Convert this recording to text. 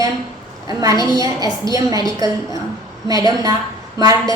માનનીય SDM medical મેડમના માર્ગદર્શન.